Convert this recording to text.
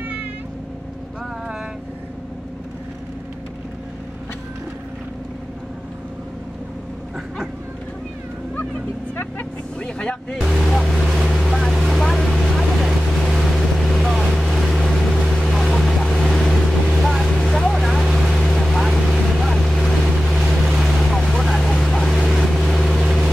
Bye. อุ้ยขยักดิ